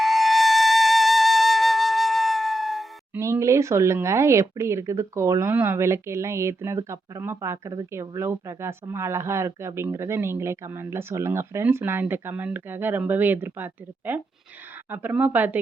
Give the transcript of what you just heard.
நீங்களே சொல்லுங்கள் எப்படி இருக்குது கோலம். விளக்கெல்லாம் ஏற்றுனதுக்கு அப்புறமா பார்க்குறதுக்கு எவ்வளோ பிரகாசமாக அழகாக இருக்குது அப்படிங்கிறத நீங்களே கமெண்டில் சொல்லுங்கள் ஃப்ரெண்ட்ஸ். நான் இந்த கமெண்ட்டுக்காக ரொம்பவே எதிர்பார்த்துருப்பேன். அப்புறமா.